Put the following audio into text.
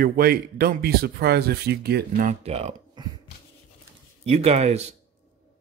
Your weight, don't be surprised if you get knocked out. You guys.